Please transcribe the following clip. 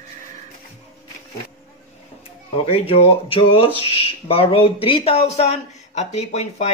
Okay, Josh borrowed 3,000 at 3.5.